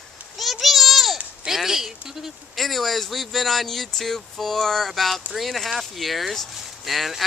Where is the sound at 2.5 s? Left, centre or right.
Centre.